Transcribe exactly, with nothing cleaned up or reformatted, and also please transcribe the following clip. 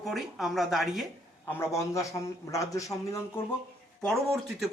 পরই আমরা দাঁড়িয়ে আমরা বনগাঁ রাজ্য সম্মেলন করব। পরবর্তীতে।